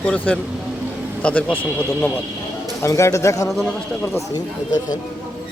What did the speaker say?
করেছেন তাদেরকে অসংখ্য ধন্যবাদ। আমি গাড়িটা দেখানোর জন্য চেষ্টা করতেছি, দেখেন।